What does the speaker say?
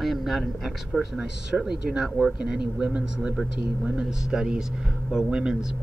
I am not an expert, and I certainly do not work in any women's liberty, women's studies, or women's